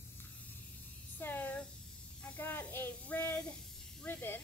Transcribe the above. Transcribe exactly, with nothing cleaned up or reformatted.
So I got a red ribbon.